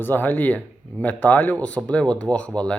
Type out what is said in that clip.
Взагалі металів, особливо двохвалентних.